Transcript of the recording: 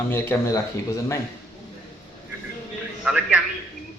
আমি আর কেমনে রাখি, বুঝেন নাই? তাহলে কি আমি?